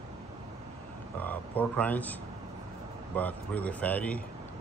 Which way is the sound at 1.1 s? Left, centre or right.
Centre.